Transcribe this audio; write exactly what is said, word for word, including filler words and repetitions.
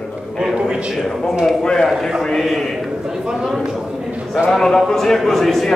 Molto vicino. Comunque anche qui saranno da così a così, sia.